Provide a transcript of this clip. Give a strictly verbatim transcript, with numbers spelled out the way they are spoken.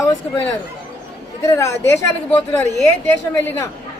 దావోస్కి పోయినారు, ఇతర రా- దేశాలకు పోతున్నారు. ఏ దేశం వెళ్ళినా.